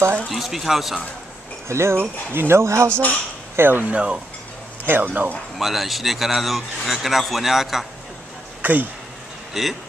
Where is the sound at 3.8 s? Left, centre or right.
Right.